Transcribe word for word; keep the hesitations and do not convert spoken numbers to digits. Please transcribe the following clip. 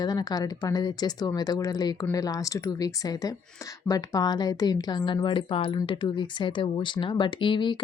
కదా, నాకు అరటి పండు తెచ్చే స్తోమత కూడా లేకుండే last two weeks అయితే. బట్ పాలు అయితే ఇంట్లో అంగన్వాడీ పాలు ఉంటే టూ వీక్స్ అయితే పోసిన. బట్ ఈ వీక్.